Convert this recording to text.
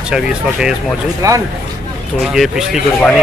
बच्चा भी इस वक्त है इस मौजूद। तो ये पिछली कुर्बानी।